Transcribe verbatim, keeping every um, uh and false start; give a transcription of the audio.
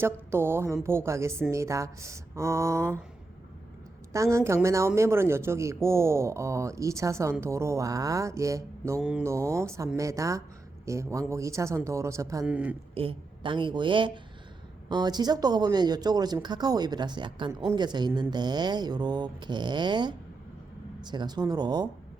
지적도 한번 보고 가겠습니다. 어, 땅은 경매 나온 매물은 이쪽이고 어, 이 차선 도로와 예, 농로 삼 미터 예, 왕복 이 차선 도로 접한 예, 땅이고 예, 어, 지적도가 보면 이쪽으로 지금 카카오앱이라서 약간 옮겨져 있는데 요렇게 제가 손으로.